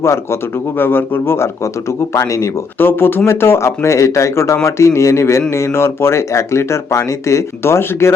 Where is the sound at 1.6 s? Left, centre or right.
Left.